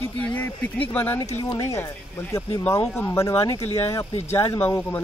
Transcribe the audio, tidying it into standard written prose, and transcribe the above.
क्योंकि ये पिकनिक मनाने के लिए वो नहीं आए, बल्कि अपनी मांगों को मनवाने के लिए आए हैं, अपनी जायज़ मांगों को।